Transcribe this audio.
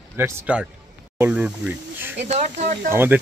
Let's start. Road bridge. আমাদের।